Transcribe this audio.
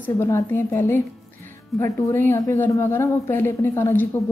से बनाते हैं पहले भटूरे यहाँ पे गर्मा गर्म, और पहले अपने कान्हा जी को।